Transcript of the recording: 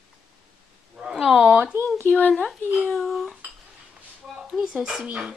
Oh, thank you. I love you. You're so sweet.